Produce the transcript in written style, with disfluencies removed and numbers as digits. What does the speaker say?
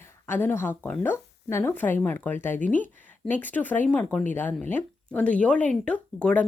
ಅದನ್ನು ಹಾಕ್ಕೊಂಡು ನಾನು ಫ್ರೈ ಮಾಡ್ಕೊಳ್ತಾ ಇದ್ದೀನಿ. ನೆಕ್ಸ್ಟು ಫ್ರೈ ಮಾಡ್ಕೊಂಡಿದ್ದಾದಮೇಲೆ ಒಂದು 7-8 ಗೋಡಂಬಿ.